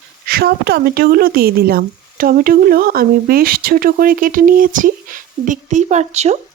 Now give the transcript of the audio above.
সব টমেটোগুলো দিয়ে দিলাম। টমেটোগুলো আমি বেশ ছোট করে কেটে নিয়েছি, দেখতেই পারছো।